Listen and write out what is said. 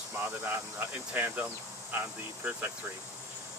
Mounted on in tandem on the PierTech 3.